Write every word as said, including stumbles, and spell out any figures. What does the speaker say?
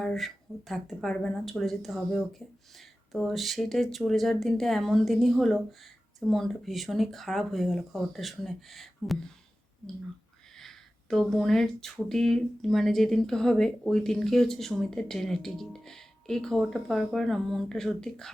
আর থাকতে পারবে না, চলে যেতে হবে ওকে। তো সেটাই চলে যাওয়ার দিনটা এমন দিনই হলো যে মনটা ভীষণই খারাপ হয়ে গেল খবরটা শুনে। তো বোনের ছুটি মানে যেদিনকে হবে ওই দিনকে হচ্ছে সুমিতের ট্রেনের টিকিট। এই খবরটা পাওয়ার পরে না মনটা সত্যি।